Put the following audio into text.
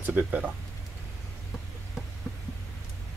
It's a bit better.